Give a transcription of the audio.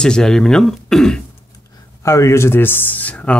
This is aluminum. I will use this.